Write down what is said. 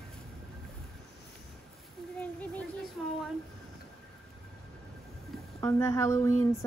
Where's the small one? On the Halloween